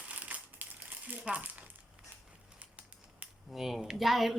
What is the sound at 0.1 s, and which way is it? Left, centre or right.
Crumpling, centre.